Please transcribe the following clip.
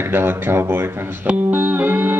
Psychedelic cowboy kind of stuff.